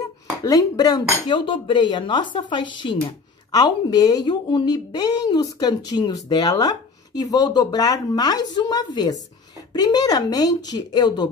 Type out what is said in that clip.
Lembrando que eu dobrei a nossa faixinha ao meio, uni bem os cantinhos dela e vou dobrar mais uma vez. Primeiramente, eu